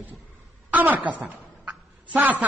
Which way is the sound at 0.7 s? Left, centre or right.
Right.